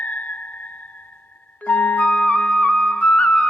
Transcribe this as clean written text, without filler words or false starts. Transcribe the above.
(no speech)